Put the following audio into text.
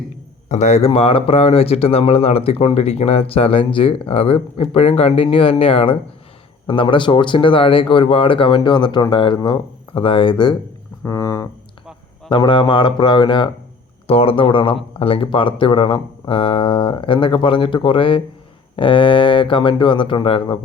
അതായത് മാടപ്രാവിനെ വെച്ചിട്ട് നമ്മൾ നടത്തിക്കൊണ്ടിരിക്കുന്ന ചലഞ്ച് അത് ഇപ്പോഴും കണ്ടിന്യൂ തന്നെയാണ്. നമ്മുടെ ഷോർട്സിന്റെ താഴെയൊക്കെ ഒരുപാട് കമൻറ്റ് വന്നിട്ടുണ്ടായിരുന്നു. അതായത് നമ്മുടെ ആ മാടപ്രാവിനെ തുറന്നു വിടണം അല്ലെങ്കിൽ പറത്തി വിടണം എന്നൊക്കെ പറഞ്ഞിട്ട് കുറേ കമൻറ്റ് വന്നിട്ടുണ്ടായിരുന്നു.